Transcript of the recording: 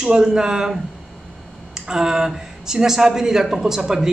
Na sinasabi nila tungkol sa